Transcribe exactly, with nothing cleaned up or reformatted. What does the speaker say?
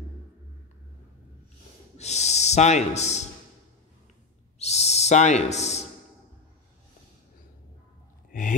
Science, science.